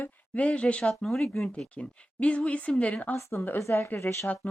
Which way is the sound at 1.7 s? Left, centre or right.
Left.